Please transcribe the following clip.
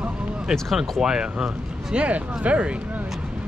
It's kind of quiet, huh? Yeah, very.